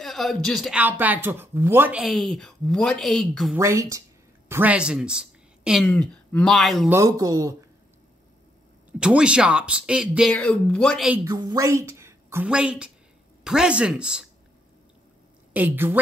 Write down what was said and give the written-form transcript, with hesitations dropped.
Just Outback. What a great presence in my local toy shops. What a great, great presence. A great.